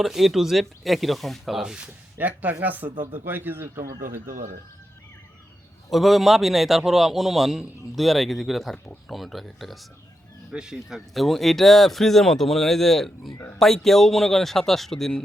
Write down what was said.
A to Z একই রকম colour হয়েছে। একটা গাছে তাতে কয় কেজি টমেটো হইতে পারে? ওইভাবে মাপই নাই, তারপরও অনুমান 2-2.5 কেজি করে থাকবো টমেটো এক একটা গাছে। বেশি থাকবে। এবং এইটা ফ্রিজের মতো মনে করেন, এই যে পাইকেও মনে করেন 27 দিন।